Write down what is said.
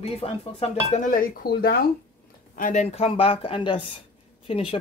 Beef and folks, I'm just gonna let it cool down and then come back and just finish up.